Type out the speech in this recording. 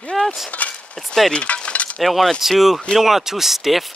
Yeah, it's steady. They don't want it too, you don't want it too stiff.